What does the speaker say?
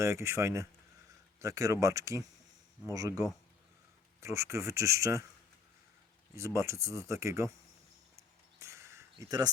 Jakieś fajne takie robaczki. Może go troszkę wyczyszczę i zobaczę, co to takiego. I teraz